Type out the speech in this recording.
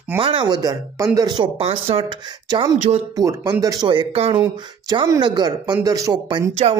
Manavadar 1565, Jamjodhpur 1591, Jamnagar 1555.